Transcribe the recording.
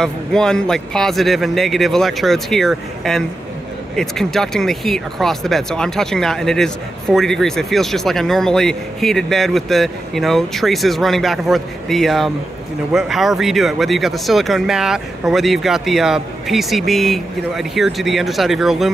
One like positive and negative electrodes here, and it's conducting the heat across the bed. So I'm touching that and it is 40 degrees. It feels just like a normally heated bed with the, you know, traces running back and forth, the, you know, however you do it, whether you've got the silicone mat or whether you've got the PCB, you know, adhered to the underside of your aluminum.